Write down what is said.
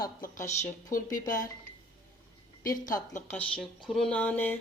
Tatlı kaşığı pul biber, 1 tatlı kaşığı kuru nane.